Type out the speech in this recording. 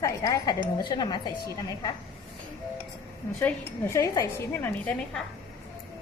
ใส่ได้ค่ะ เดี๋ยวหนูมาช่วยมาม่าใส่ชีสได้ไหมคะ หนูช่วยใส่ชีสให้มามีได้ไหมคะ